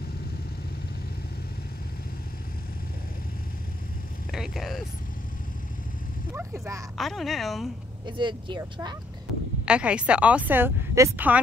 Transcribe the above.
There he goes. What is that? I don't know. Is it a deer track? Okay, so also this pond